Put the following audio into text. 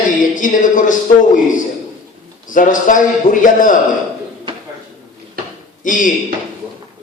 Які не використовуються, заростають бур'янами. І